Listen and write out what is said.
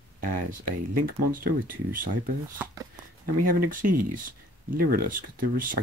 As a Link monster with 2 Cyberse. And we have an Xyz, Lyrilusc, the